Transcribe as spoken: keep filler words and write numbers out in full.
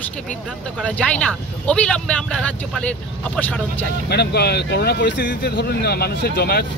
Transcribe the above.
বিভ্রান্ত করা যায় না। অবিলম্বে আমরা রাজ্যপালের অপসারণ চাই। ম্যাডাম, করোনা পরিস্থিতিতে ধরুন মানুষের জমায়েত।